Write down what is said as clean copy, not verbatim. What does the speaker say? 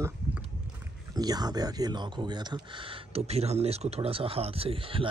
यहाँ पे आके लॉक हो गया था, तो फिर हमने इसको थोड़ा सा हाथ से।